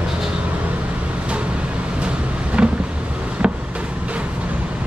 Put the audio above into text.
(no speech)